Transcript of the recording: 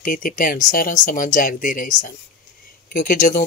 تے بھین سارا سماں جاگدے رہے سن، کیونکہ جدوں